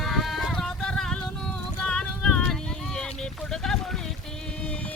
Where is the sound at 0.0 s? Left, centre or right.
Centre.